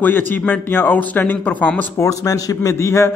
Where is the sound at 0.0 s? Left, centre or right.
Left.